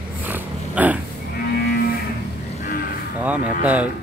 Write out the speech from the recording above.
Đó, mẹ tơ.